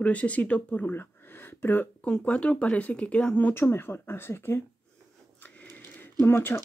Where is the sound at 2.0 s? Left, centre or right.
Centre.